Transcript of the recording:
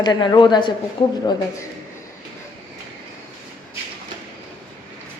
না, রোদ আছে, খুব রোদ আছে।